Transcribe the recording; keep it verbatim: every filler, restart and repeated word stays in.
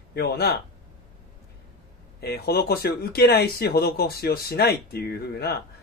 ような、えー、施しを受けないし、施しをしないっていう風な。